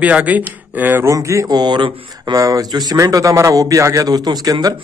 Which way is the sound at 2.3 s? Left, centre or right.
Right.